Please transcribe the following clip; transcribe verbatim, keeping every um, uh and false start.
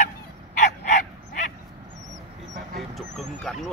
Tim chỗ cứng cắn luôn.